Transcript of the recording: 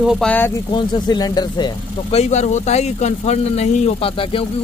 हो पाया कि कौन से सिलेंडर से है। तो कई बार होता है कि कंफर्म नहीं हो पाता, क्योंकि।